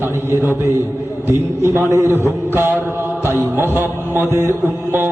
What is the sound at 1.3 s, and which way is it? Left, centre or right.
A man's voice, right.